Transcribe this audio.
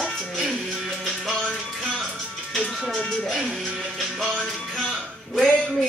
Maybe she don't do that. Wake me.